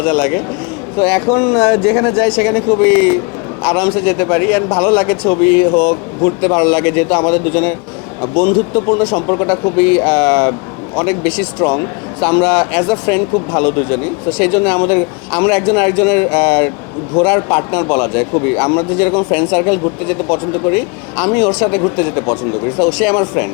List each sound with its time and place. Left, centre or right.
0.0 s a man's voice: left